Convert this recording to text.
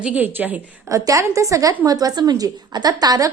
घ्यायची आहे. त्यानंतर सगळ्यात महत्त्वाचं म्हणजे आता तारक.